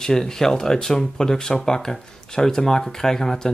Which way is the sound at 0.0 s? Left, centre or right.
Centre.